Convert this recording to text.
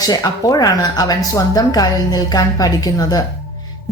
പക്ഷെ അപ്പോഴാണ് അവൻ സ്വന്തം കാലിൽ നിൽക്കാൻ പഠിക്കുന്നത്.